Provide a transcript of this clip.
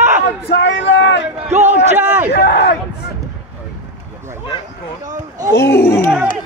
Taylor! Go on, Jack! Ooh!